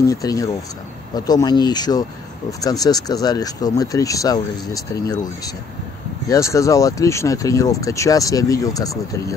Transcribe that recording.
Не тренировка. Потом они еще в конце сказали, что мы 3 часа уже здесь тренируемся. Я сказал: отличная тренировка, час я видел, как вы тренируетесь.